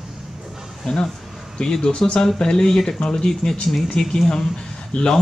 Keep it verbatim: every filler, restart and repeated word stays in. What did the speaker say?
है ना। तो ये दो सौ साल पहले ये टेक्नोलॉजी इतनी अच्छी नहीं थी कि हम लॉन्ग।